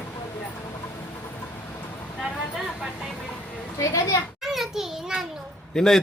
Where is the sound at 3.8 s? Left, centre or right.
Left.